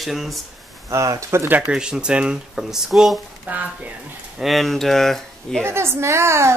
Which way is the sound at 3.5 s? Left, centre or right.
Right.